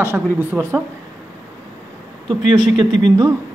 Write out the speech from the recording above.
আশা করি বুঝতে পারছো। তো প্রিয় শিক্ষার্থীবৃন্দ,